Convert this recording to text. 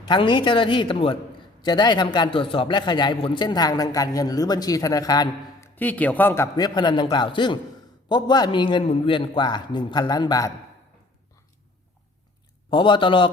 ทั้งนี้เจ้าหน้าที่ตำรวจจะได้ทำการตรวจสอบและขยายผลเส้นทางทางการเงิน หรือบัญชีธนาคารที่เกี่ยวข้องกับเว็บพนันดังกล่าว ซึ่งพบว่ามีเงินหมุนเวียนกว่า 1,000 ล้านบาทผบ.ตร.